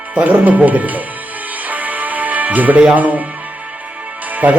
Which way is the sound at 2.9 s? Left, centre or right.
Right.